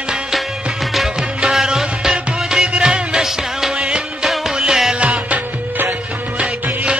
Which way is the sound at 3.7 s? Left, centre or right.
Centre.